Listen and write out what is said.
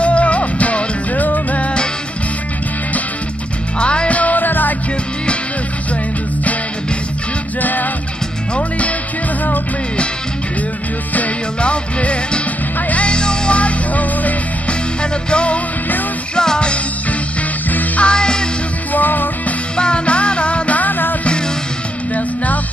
For this illness. I know that I can leave this train that leads to jail. Only you can help me if you say you love me. I ain't no alcoholic and I don't use drugs. I just want banana, nana juice. There's nothing.